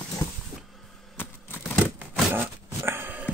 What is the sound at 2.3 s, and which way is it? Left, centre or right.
Dog, right.